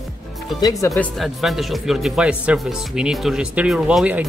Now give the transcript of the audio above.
To take the best advantage of your device service, we need to register your Huawei ID.